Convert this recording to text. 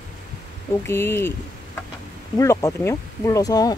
여기 물렀거든요. 물러서.